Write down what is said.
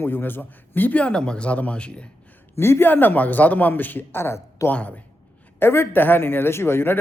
ကိုယုံလဲဆိုတော့နည်းပြနောက်မှာကစားသမားရှိတယ်နည်းပြနောက်မှာကစားသမားမရှိအဲ့ဒါသွားတာပဲ။ Erik ten Hag အနေနဲ့လက်ရှိပါ United